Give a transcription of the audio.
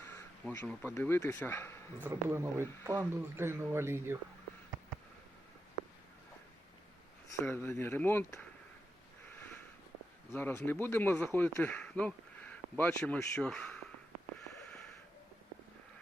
Можемо подивитися. Зробили новий пандус для інвалідів. Всередині ремонт. Зараз не будемо заходити, ну, бачимо, що.